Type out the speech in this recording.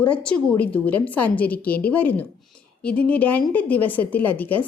കുറച്ചുകൂടി ദൂരം സഞ്ചരിക്കേണ്ടി വരുന്നു. ഇതിന് 2 ദിവസത്തിലധികം.